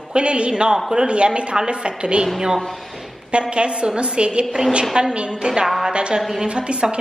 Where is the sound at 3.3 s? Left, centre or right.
Right.